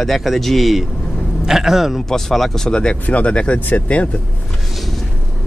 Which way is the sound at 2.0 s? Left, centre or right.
Centre.